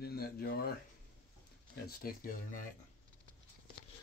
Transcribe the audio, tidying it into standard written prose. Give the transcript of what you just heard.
In that jar. I had steak the other night.